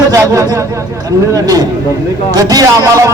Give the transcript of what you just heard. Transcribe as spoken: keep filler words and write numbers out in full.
जागृती करण्यासाठी कधी आम्हाला.